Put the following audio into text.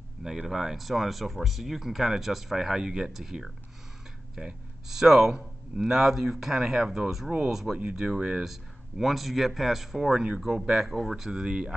Negative I, and so on and so forth. So you can kind of justify how you get to here. Okay, so now that you kind of have those rules, what you do is once you get past 4 and you go back over to the